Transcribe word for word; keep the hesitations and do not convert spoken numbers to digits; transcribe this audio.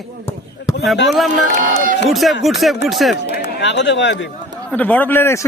হ্যাঁ, বললাম না, good save, good save, good save. একটা বড় প্লেয়ার।